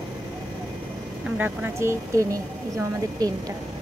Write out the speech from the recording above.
আমরা এখন আছি ট্রেনে, এই যে আমাদের ট্রেনটা।